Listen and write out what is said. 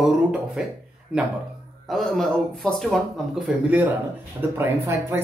Root of a number. First one നമുക്ക് familiar ആണ്, അത് പ്രൈം.